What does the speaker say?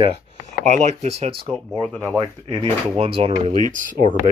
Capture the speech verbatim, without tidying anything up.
Yeah, I like this head sculpt more than I liked any of the ones on her Elites or her